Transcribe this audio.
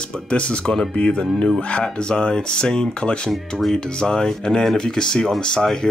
But this is going to be the new hat design, same Collection 3 design. And then if you can see on the side here,